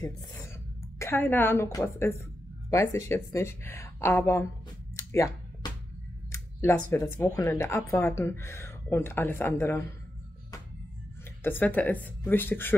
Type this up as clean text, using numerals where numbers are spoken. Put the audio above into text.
Jetzt keine Ahnung, was ist, weiß ich jetzt nicht. Aber ja, lassen wir das Wochenende abwarten und alles andere. Das Wetter ist richtig schön.